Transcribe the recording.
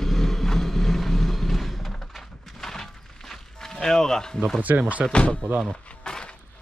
Evo ga. Da procijenimo štetu sad po danu.